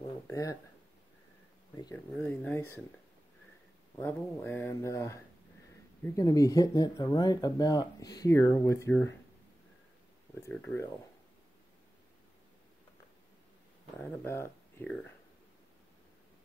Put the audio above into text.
A little bit, make it really nice and level, and you're going to be hitting it right about here with your drill. Right about here.